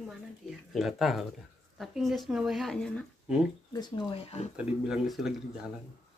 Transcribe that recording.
Mana dia? Nggak tahu dah. Tapi nggak nge-WA nya nak. Hmm? Nggak nge-WA. Tadi bilang sih lagi di jalan.